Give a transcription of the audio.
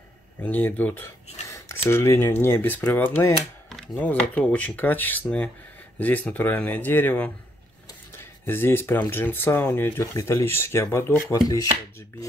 Они идут, к сожалению, не беспроводные, но зато очень качественные. Здесь натуральное дерево. Здесь прям джинса, у нее идет металлический ободок, в отличие от JBL.